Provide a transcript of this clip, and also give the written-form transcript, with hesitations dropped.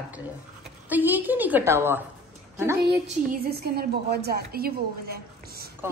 तो ये क्यों नहीं कटा हुआ है ना? क्योंकि ये चीज़ इसके अंदर बहुत ज़्यादा, ये वो वाला है।